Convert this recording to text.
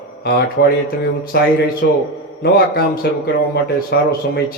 આ અઠવાડિયે તમે ઉત્સાહી રહેશો. નવા કામ શરૂ કરવા માટે સારો સમય છે.